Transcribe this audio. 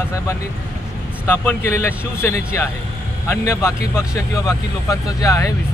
बाळासाहेबांनी स्थापन केलेल्या शिवसेनेची आहे. अन्य बाकी पक्ष किंवा बाकी लोकांचं जे आहे.